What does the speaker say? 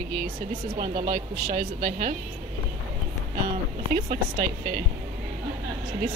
Year. So this is one of the local shows that they have. I think it's like a state fair. So this